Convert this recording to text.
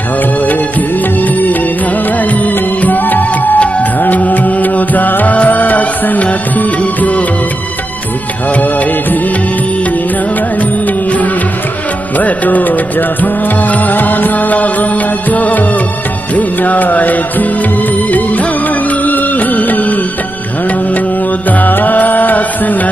اڌائجي نه وڃي، گهڻو اداس نه ٿيجو اجهائجي نه وڃي. وڏو جهان غم جو وڃائجي نه وڃي، گهڻو اداس نه.